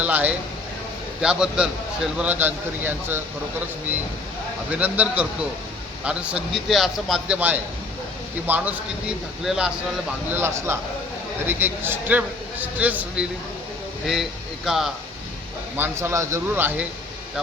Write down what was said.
आहे. त्याबद्दल सेल्वराज अँथनी यांचं खरोखरच मी अभिनंदन करतो, कारण संगीत हे असं माध्यम आहे की माणूस किती थकलेला असला, भागलेला असला तरी एक स्ट्रेस रिलीफ हे एका माणसाला जरूर आहे.